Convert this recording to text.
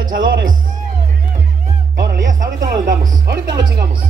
Echadores. Órale, ya está, ahorita nos lo damos. Ahorita lo chingamos.